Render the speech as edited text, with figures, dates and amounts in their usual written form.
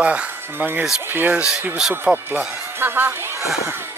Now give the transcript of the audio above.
Among his peers, he was so popular.